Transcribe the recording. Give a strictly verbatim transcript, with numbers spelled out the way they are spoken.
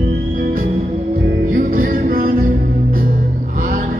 You've been running, hiding.